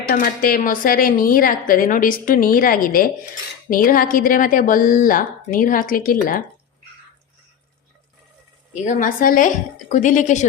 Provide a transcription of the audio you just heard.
ಮತ್ತು ಮೊಸರೆ ನೀರಾಗ್ತದೆ ನೋಡಿ, ಇಷ್ಟು ನೀರಾಗಿದೆ. ನೀರು ಹಾಕಿದರೆ ಮತ್ತೆ ಬೊಲ್ಲ, ನೀರು ಹಾಕಲಿಕ್ಕಿಲ್ಲ. ಈಗ ಮಸಾಲೆ ಕುದಿಲಿಕ್ಕೆ ಶುರು.